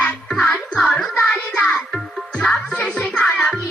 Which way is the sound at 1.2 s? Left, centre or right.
Centre.